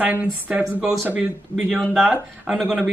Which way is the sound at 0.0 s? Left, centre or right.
Right.